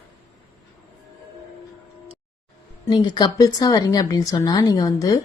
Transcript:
நீங்கள் கப்பிள்ஸாக வரீங்க அப்படின்னு சொன்னால் நீங்கள் வந்து